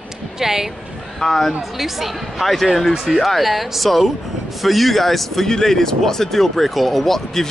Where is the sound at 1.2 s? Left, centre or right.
Centre.